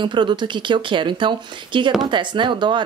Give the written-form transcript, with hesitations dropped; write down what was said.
Um produto aqui que eu quero. Então, o que que acontece? Na Eudora,